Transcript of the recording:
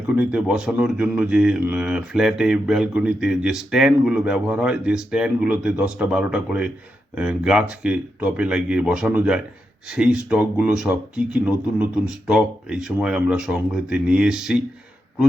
ব্যালকনিতে বসানোর জন্য যে ফ্ল্যাটে ব্যালকনিতে যে স্ট্যান্ডগুলো ব্যবহার হয়, যে স্ট্যান্ডগুলোতে 10টা 12টা করে গাছকে টপে লাগিয়ে বসানো যায়, সেই স্টকগুলো সব কি কি নতুন নতুন স্টক এই সময় আমরা সংগ্রহেতে নিয়ে এসেছি।